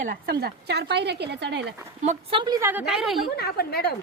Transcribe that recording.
समजा चार पायऱ्या केल्या चढायला, मग संपली जागा, काय राहिली? बघू ना आपण मॅडम.